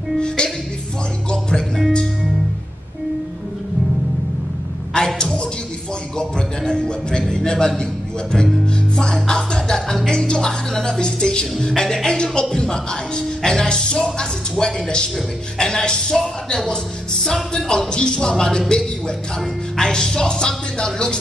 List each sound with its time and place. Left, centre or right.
0.4 s music: centre
1.8 s speech: centre
4.9 s a sound: centre
6.1 s music: centre
16.4 s speech: centre
18.7 s a sound: centre
19.8 s speech: centre